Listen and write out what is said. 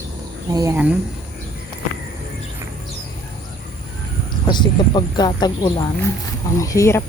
Ayan. Kasi kapag tag-ulan, ang hirap.